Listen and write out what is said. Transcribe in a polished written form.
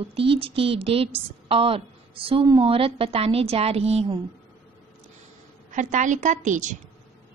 तीज की डेट्स और शुभ मुहूर्त बताने जा रही हूँ। हरतालिका तीज।